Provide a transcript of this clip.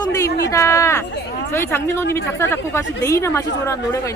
홍대입니다. 저희 장민호님이 작사 작곡하신 내 이름 아시죠라는 노래가.